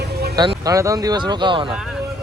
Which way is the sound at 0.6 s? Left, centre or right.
Centre.